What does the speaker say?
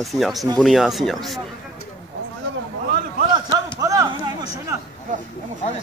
Yasin yapsın, bunu Yasin yapsın. Para çabuk para.